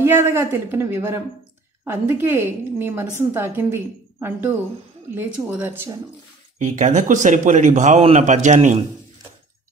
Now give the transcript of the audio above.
మర్యాదగా తెలిపిన వివరం. అందుకే నీ మనసును తాకింది అంటూ లేచి ఓదార్చాను. ఈ కథకు సరిపోలేని భావం ఉన్న పద్యాన్ని.